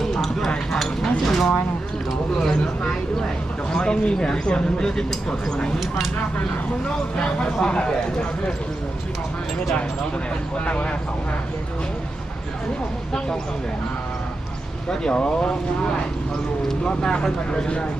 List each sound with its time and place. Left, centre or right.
0.0 s a sound: centre
0.7 s speech: centre
6.8 s speech: left
10.7 s speech: left
13.1 s speech: centre
14.8 s speech: left
16.9 s speech: left